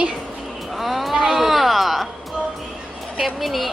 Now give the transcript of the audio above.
อ๋อ เครปมินิ